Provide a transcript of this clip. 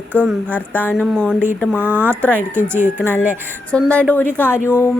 ഭർത്താവിനും വേണ്ടിയിട്ട് മാത്രമായിരിക്കും ജീവിക്കണം അല്ലേ? സ്വന്തമായിട്ട് ഒരു കാര്യവും.